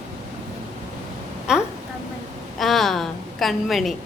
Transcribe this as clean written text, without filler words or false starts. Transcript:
ആ കൺമണി.